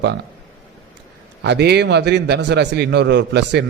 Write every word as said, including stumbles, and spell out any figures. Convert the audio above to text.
அதே மாதிரி இந்த தனுசு ராசியில் இன்னொரு ஒரு ப்ளஸ் என்ன?